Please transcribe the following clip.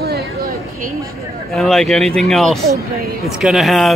And like anything else, it's gonna have